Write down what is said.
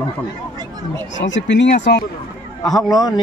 Sonsi pining asong. Ahok lo.